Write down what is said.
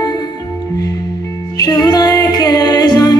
Je voudrais qu'elle résonne.